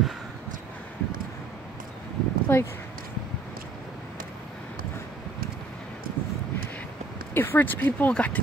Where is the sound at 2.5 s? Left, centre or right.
Left.